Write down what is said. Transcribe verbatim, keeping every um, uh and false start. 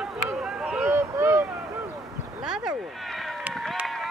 Another one.